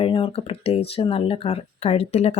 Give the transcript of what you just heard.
കഴിഞ്ഞവർക്ക് പ്രത്യേകിച്ച് നല്ല കഴുത്തിലെ.